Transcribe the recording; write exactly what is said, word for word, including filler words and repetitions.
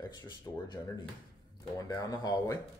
Extra storage underneath. Going down the hallway.